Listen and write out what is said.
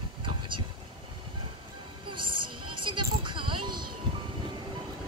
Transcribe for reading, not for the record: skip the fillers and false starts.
赶快去吧。不行，现在不可以。